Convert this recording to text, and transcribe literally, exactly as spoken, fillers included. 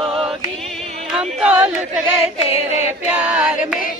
हम तो लुट गए तेरे प्यार में।